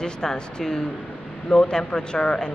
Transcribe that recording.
Resistance to low temperature and